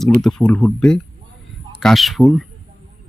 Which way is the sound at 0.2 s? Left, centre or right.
Centre.